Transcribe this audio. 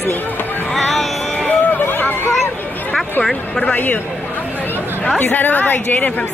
Popcorn? Popcorn. What about you? You kind of look like Jaden from